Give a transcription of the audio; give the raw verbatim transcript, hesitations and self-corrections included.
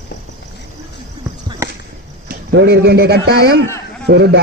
ஓடி இருக்க வேண்டிய கட்டாயம். ஒரு.